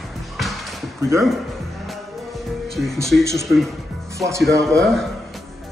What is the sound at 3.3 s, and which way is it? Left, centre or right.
Speech, centre.